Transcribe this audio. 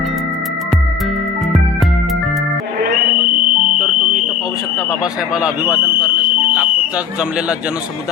तर तुम्ही इथं पाहू शकता, बाबासाहेबाला अभिवादन करण्यासाठी लाखोचा जमलेला जनसमुदाय.